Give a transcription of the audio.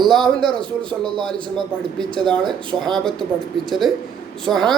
അള്ളാഹുവിന്റെ റസൂൽ സല്ലല്ലാഹു അലൈഹി വസല്ലം പഠിപ്പിച്ചതാണ് സ്വഹാബത്ത് പഠിപ്പിച്ചത്.